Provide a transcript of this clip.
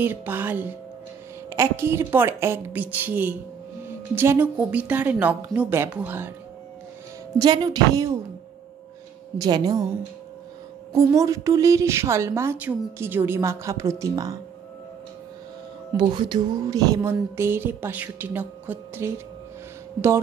পাল একের পর এক বিছিয়ে যেন কবিতার নগ্ন ব্যবহার, যেন ঢেউ, যেন কুমোরটুলির সলমা চুমকি জড়ি মাখা প্রতিমা। বহুদূর হেমন্তের পাশটি নক্ষত্রের।